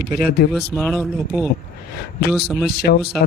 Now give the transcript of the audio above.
ભર્યા દિવસ માણો. લોકો જો સમસ્યાઓ સાથે.